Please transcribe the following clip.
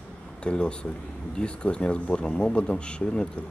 Колеса дисковые с неразборным ободом, шины.